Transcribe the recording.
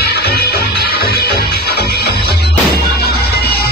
(no speech)